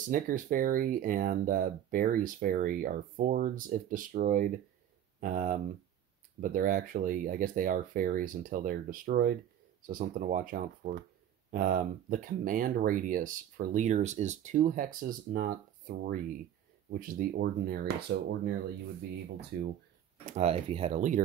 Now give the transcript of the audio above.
Snicker's Ferry and Berry's Ferry are fords if destroyed, but they're actually, I guess they are ferries until they're destroyed, so something to watch out for. The command radius for leaders is 2 hexes, not 3, which is the ordinary. So ordinarily you would be able to, if you had a leader,